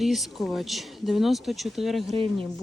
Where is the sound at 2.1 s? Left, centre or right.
Right.